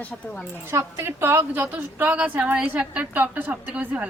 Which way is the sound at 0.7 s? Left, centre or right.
Right.